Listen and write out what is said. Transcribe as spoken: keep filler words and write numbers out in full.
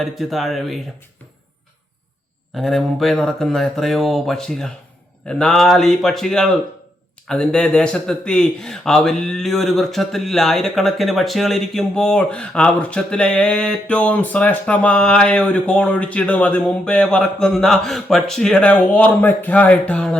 മരിച്ച് താഴെ വീഴും. അങ്ങനെ മുമ്പേ നടക്കുന്ന എത്രയോ പക്ഷികൾ. എന്നാൽ ഈ പക്ഷികൾ അതിന്റെ ദേശത്തെത്തി ആ വലിയൊരു വൃക്ഷത്തിൽ ആയിരക്കണക്കിന് പക്ഷികൾ ഇരിക്കുമ്പോൾ ആ വൃക്ഷത്തിലെ ഏറ്റവും ശ്രേഷ്ഠമായ ഒരു കോണൊഴിച്ചിടും. അത് മുമ്പേ പറക്കുന്ന പക്ഷിയുടെ ഓർമ്മയ്ക്കായിട്ടാണ്.